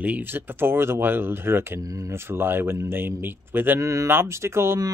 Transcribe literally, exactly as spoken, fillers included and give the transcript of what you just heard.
Leaves that before the wild hurricane fly when they meet with an obstacle.